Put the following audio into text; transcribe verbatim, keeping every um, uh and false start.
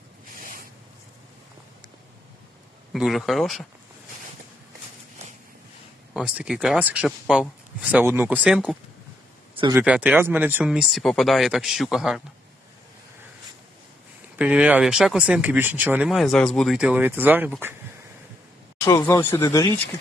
Дуже хороша. Ось такий карасик ще попав. Все в одну косинку. Це вже п'ятий раз в мене в цьому місці попадає так щука гарно. Перевіряв я ще косинки, більше нічого немає. Зараз буду йти ловити зарибок. Пішов знову сюди до річки.